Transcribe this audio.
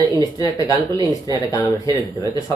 Instant একটা গান করলে ইনস্ট্যান্ট একটা গান আমরা ছেড়ে দিতে পারি। তো সব।